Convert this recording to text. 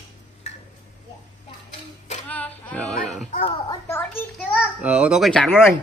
Rồi. Ô tô đi trước. Ô tô cảnh sát rồi.